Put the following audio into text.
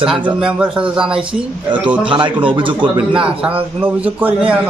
মেম্বারের সাথে জানাইছি। তো থানায় কোনো অভিযোগ করবেন? না, থানার কোনো অভিযোগ করিনি।